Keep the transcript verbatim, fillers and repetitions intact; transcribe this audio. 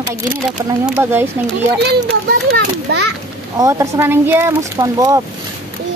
Kayak gini udah pernah nyoba guys, Neng Gia. Oh, terserah Neng Gia mau SpongeBob.